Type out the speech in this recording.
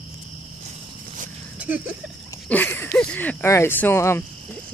Alright, so.